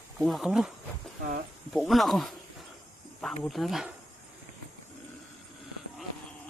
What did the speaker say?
Upo muna ako, bro. Upo muna ako. Pagod talaga.